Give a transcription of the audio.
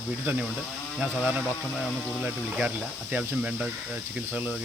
വീട്ടിൽ തന്നെയുണ്ട്. ഞാൻ സാധാരണ ഡോക്ടർമാരെ ഒന്നും കൂടുതലായിട്ട് വിളിക്കാറില്ല. അത്യാവശ്യം വേണ്ട ചികിത്സകൾ.